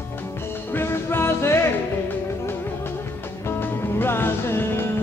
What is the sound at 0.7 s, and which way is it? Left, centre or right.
Music, left.